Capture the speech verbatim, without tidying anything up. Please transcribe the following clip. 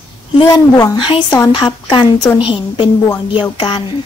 เลื่อนบ่วงให้ซ้อนทับกันจนเห็นเป็นบ่วงเดียวกัน